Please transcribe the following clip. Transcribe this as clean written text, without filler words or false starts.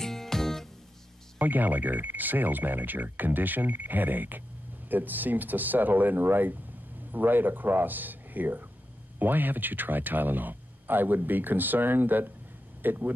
Roy Gallagher, sales manager, condition, headache. It seems to settle in right across here. Why haven't you tried Tylenol? I would be concerned that it would.